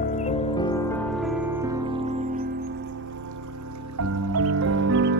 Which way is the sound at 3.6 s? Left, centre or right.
Right.